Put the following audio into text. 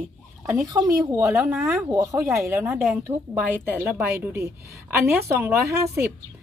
อันนี้เขามีหัวแล้วนะ หัวเขาใหญ่แล้วนะ แดงทุกใบแต่ละใบดูดิ อันเนี้ย250